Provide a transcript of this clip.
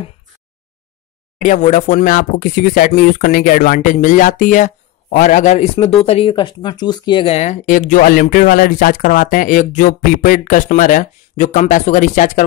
या वोडाफोन में आपको किसी भी सेट में यूज़ करने की एडवांटेज मिल जाती है। और अगर इसमें दो तरीके के कस्टमर चूज़ किए गए हैं, एक जो अनलिमिटेड वाला रिचार्ज करवाते हैं, एक जो प्रीपेड कस्टमर है जो कम पैसों का रिचार्ज।